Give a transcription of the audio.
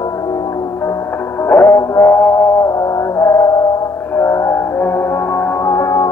The blood of my name.